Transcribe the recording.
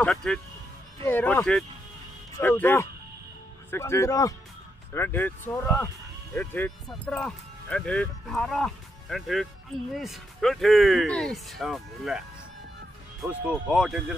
13, 13, 14, 15, 16, 15, 17, 16, 18, 17, 19, 18, 19, 19, 20। 20। Relax. दोस्तों बहुत danger.